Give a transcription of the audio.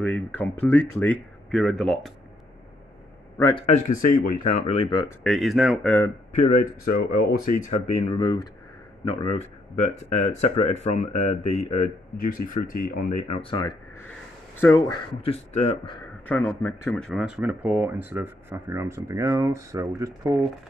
We completely pureed the lot. Right, as you can see, well you can't really, but it is now pureed, so all seeds have been removed, not removed, but separated from the juicy fruity on the outside. So we'll just try not to make too much of a mess. We're going to pour instead of faffing around with something else. So we'll just pour.